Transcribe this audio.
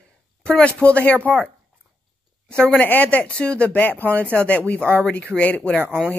Pretty much pull the hair apart. So we're going to add that to the back ponytail that we've already created with our own hair.